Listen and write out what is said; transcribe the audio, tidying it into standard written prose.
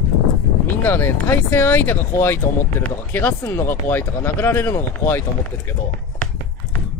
みんなはね、対戦相手が怖いと思ってるとか、怪我すんのが怖いとか、殴られるのが怖いと思ってるけど、